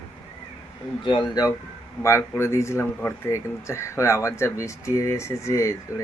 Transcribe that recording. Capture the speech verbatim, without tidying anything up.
জল যাও বার করে দিয়েছিলাম ঘর থেকে, কিন্তু আবার যা বৃষ্টি এসেছে জোরে।